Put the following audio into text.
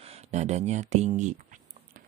Nadanya tinggi.